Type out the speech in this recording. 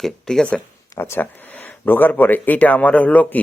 ঠিক আছে। আচ্ছা, ঢোকার পরে এইটা আমার হলো কি?